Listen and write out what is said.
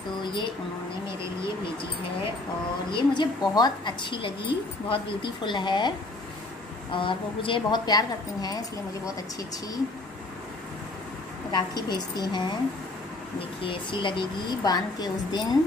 तो ये उन्होंने मेरे लिए भेजी है और ये मुझे बहुत अच्छी लगी, बहुत ब्यूटीफुल है और वो मुझे बहुत प्यार करती हैं, इसलिए मुझे बहुत अच्छी अच्छी राखी भेजती हैं। देखिए ऐसी लगेगी बांध के उस दिन।